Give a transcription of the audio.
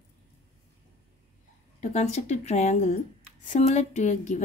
To construct a triangle similar to a given